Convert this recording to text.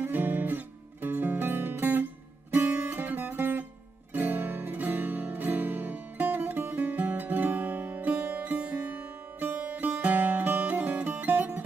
(no speech)